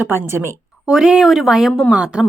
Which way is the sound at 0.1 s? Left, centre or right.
Right.